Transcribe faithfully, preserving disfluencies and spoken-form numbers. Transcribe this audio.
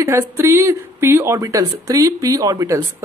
It has three p orbitals, three p orbitals.